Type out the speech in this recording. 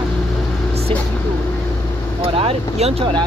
Sentido horário e anti-horário.